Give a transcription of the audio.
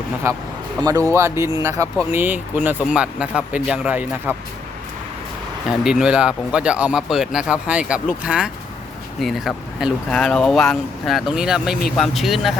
นะครับเรามาดูว่าดินนะครับ พวกนี้คุณสมบัตินะครับเป็นอย่างไรนะครับ ดินเวลาผมก็จะเอามาเปิดนะครับ ให้กับลูกค้า นี่นะครับ ให้ลูกค้าเราเอาวางขนาดตรงนี้นะไม่มีความชื้นนะครับ